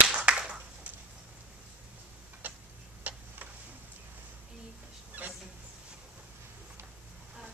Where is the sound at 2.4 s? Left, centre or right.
Right.